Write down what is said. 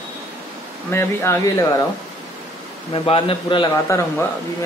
मैं अभी आगे लगा रहा हूँ, मैं बाद में पूरा लगाता रहूँगा। अभी मैं।